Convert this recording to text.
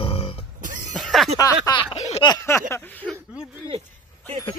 Медведь.